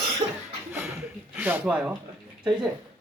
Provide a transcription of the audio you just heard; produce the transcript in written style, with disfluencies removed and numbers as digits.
자, 좋아요. 자, 이제.